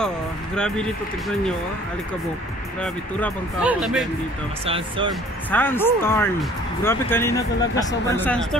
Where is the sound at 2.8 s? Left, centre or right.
Centre.